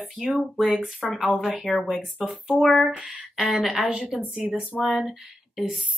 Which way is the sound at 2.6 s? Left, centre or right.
Centre.